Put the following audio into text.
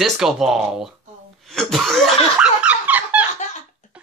Disco ball. Oh.